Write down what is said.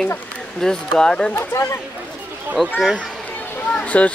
This garden. Okay, so.